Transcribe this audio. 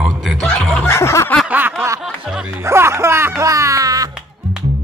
होते तो क्या होता? Sorry.